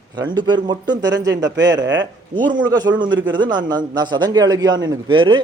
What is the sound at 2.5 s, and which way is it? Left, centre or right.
Speech, centre.